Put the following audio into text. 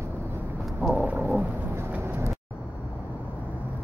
Oh.